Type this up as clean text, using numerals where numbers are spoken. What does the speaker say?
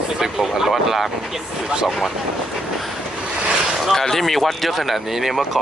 10กว่าวันวัดล้าง12 วัน การที่มีวัดเยอะขนาดนี้เนี่ยเมื่อก่อน